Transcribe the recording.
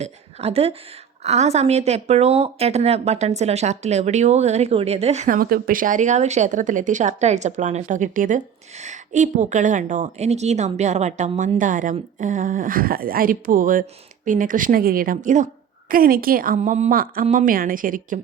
അത് ആ സമയത്ത് എപ്പോഴോ ഏട്ടന്റെ ബട്ടൺസിലോ ഷർട്ടിലോ എവിടെയോ കയറി കൂടിയത് നമുക്ക് പിഷാരികാവ് ക്ഷേത്രത്തിലെത്തി ഷർട്ട് അഴിച്ചപ്പോഴാണ് കേട്ടോ കിട്ടിയത്. ഈ പൂക്കൾ കണ്ടോ? എനിക്ക് ഈ നമ്പ്യാർ വട്ടം, മന്ദാരം, അരിപ്പൂവ്, പിന്നെ കൃഷ്ണകിരീടം, ഇതൊക്കെ എനിക്ക് അമ്മമ്മയാണ് ശരിക്കും.